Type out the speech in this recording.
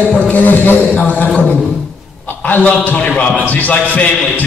Por qué dejé de trabajar con él. I love Tony Robbins. He's like family to